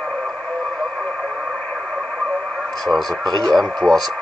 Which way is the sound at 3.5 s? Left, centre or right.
Centre.